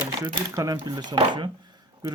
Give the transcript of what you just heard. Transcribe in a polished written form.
Çalışıyor. Bir kalem pille çalışıyor.